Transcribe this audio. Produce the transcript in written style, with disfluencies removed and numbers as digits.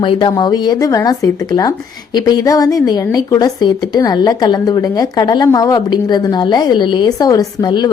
மைதா மாவு எது வேணால் சேர்த்துக்கலாம். இப்போ இதை வந்து இந்த எண்ணெய் கூட சேர்த்துட்டு நல்லா கலந்து விடுங்க. கடலை மாவு அப்படிங்கிறதுனால இதில் லேசாக ஒரு ஸ்மெல்.